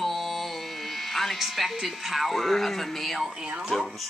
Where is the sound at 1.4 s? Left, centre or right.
Centre.